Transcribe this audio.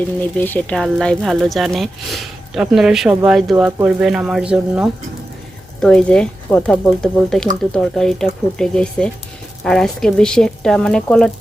নেবে সেটা আল্লাহ ভালো জানে। তো আপনারা সবাই দোয়া করবেন আমার জন্য। তো এই যে কথা বলতে বলতে কিন্তু তরকারিটা ফুটে গেছে। আর আজকে বেশি একটা মানে কলার।